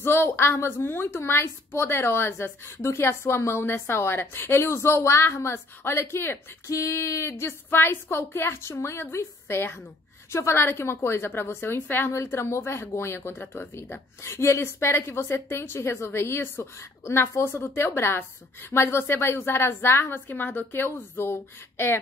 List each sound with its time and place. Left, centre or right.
0.0 s a woman's voice: left
14.2 s a woman's voice: left